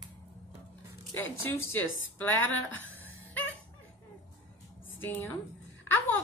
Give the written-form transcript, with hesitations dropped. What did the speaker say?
That juice just splattered. Stem. I want